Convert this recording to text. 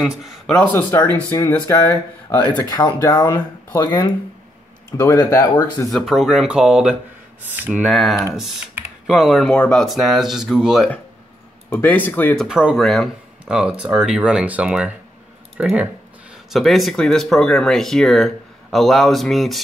But also starting soon, this guy, it's a countdown plugin. The way that that works is a program called Snaz. If you want to learn more about Snaz, just Google it. But basically, it's a program. Oh, it's already running somewhere. It's right here. So basically, this program right here allows me